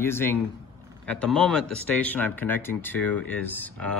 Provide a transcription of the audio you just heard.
Using, at the moment, the station I'm connecting to is